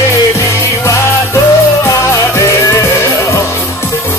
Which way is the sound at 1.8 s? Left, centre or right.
Left.